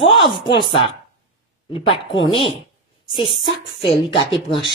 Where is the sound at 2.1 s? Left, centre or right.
Left.